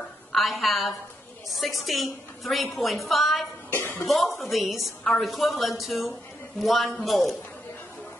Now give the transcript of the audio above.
I have 63.5. Both of these are equivalent to 1 mole.